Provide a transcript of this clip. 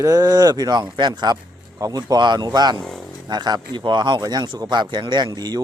เด้อพี่น้องแฟนคลับ ของคุณพ่อหนูพานนะครับอีพ่อเฮาก็ยังสุขภาพแข็งแรงดีอยู่